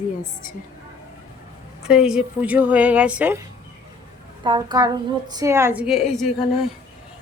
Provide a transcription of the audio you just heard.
আসছে। তো এই যে পুজো হয়ে গেছে, তার কারণ হচ্ছে আজকে এই যে এখানে।